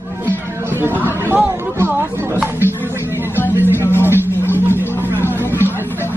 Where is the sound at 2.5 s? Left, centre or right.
Left.